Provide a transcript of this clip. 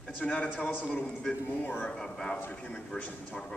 And so now to tell us a little bit more about sort of human conversations and talk about